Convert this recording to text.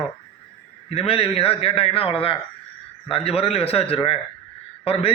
இனிமேல் இவங்க ஏதாவது கேட்டாங்கன்னா அவ்வளோதான், இந்த 5 பர்கர்லேயும் விஷம் வச்சுருவேன். அப்புறம்.